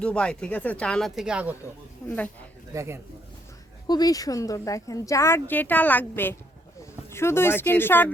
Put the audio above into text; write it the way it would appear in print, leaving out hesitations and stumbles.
Dubai, ঠিক আছে, China থেকে আগত। দেখেন খুবই সুন্দর, দেখেন যার যেটা লাগবে শুধু স্ক্রিনশট।